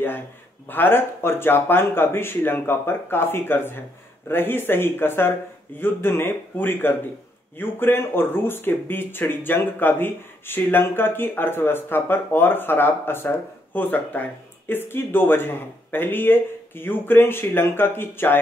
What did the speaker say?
है। भारत और जापान का भी श्रीलंका पर काफी कर्ज है। रही सही कसर युद्ध ने पूरी कर दी। यूक्रेन और रूस के बीच छिड़ी जंग का भी श्रीलंका की अर्थव्यवस्था पर और खराब असर हो सकता है। इसकी दो वजह हैं। पहली ये कि यूक्रेन श्रीलंका की चाय।